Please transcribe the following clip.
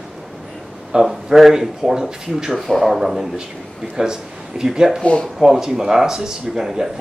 a very important future for our rum industry, because if you get poor quality molasses, you're going to get